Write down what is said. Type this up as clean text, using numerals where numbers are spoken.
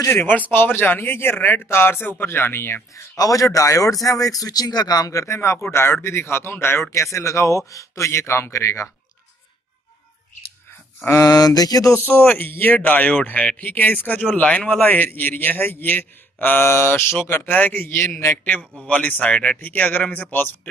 जो reverse power जानी है ये रेड तार से ऊपर जानी है। अब वो जो डायोड्स हैं वो एक स्विचिंग का काम करते हैं। मैं आपको डायोड भी दिखाता हूँ, डायोड कैसे लगा हो तो ये काम करेगा। देखिए दोस्तों, ये डायोड है, ठीक है। इसका जो लाइन वाला एरिया है ये शो करता है कि ये नेगेटिव वाली साइड है, ठीक है। अगर हम इसे